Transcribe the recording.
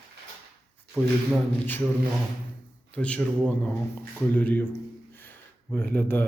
В поєднанні чорного та червоного кольорів виглядає.